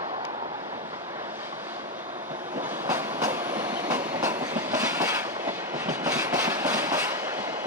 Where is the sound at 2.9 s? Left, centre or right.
Centre.